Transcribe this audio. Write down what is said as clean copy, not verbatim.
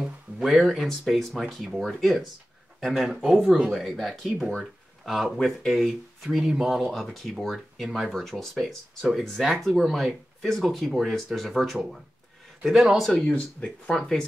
Where in space my keyboard is, and then overlay that keyboard with a 3D model of a keyboard in my virtual space. So exactly where my physical keyboard is, there's a virtual one. They then also use the front-facing